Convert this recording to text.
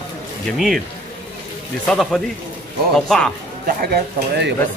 جميل. دي صدفة دي؟ قوقعه. ده حاجة طبيعية. بس.